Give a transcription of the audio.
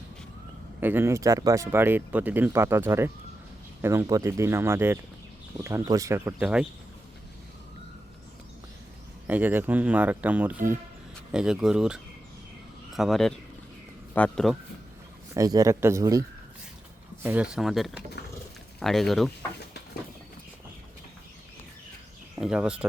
এই জন্যই চারপাশ বাড়ির প্রতিদিন পাতা ঝরে এবং প্রতিদিন আমাদের উঠান পরিষ্কার করতে হয়। এই যে দেখুন আর একটা মুরগি, এই যে গরুর খাবারের পাত্র, এই যে আর একটা ঝুড়ি, এই হচ্ছে আমাদের আড়ে গরু। এই যে অবস্থা।